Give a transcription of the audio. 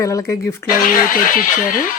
పిల్లలకి గిఫ్ట్లు అవి తెచ్చిచ్చారు.